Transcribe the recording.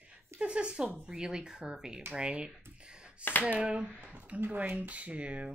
But this is still really curvy, right? So I'm going to